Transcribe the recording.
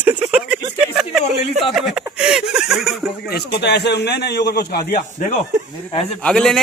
इसकी और ले ली साथ में। इसको तो ऐसे उन्होंने ना यूं करके उचका दिया, देखो ऐसे। अगले ने।